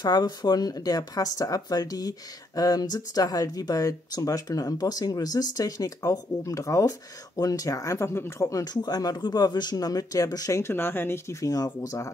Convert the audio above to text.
Farbe von der Paste ab, weil die sitzt da halt wie bei zum Beispiel einer Embossing Resist Technik auch oben drauf. Und ja, einfach mit dem trockenen Tuch einmal drüber wischen, damit der Beschenkte nachher nicht die Finger rosa hat.